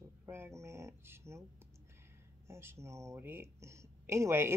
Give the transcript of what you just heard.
Fragments. Nope. That's not it. Anyway,